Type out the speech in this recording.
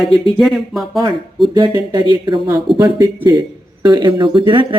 આજે બીજા કેમ્પમાં પણ ઉદ્ઘાટન કાર્યક્રમમાં ઉપસ્થિત છે, તો એમનો ગુજરાત.